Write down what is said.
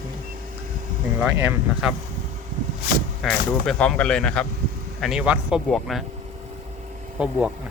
100 แอมป์นะครับ ดูไปพร้อมกันเลยนะครับ อันนี้วัดขั้วบวกนะ ขั้วบวกนะ